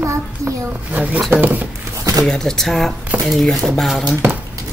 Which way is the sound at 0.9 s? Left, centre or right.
Right.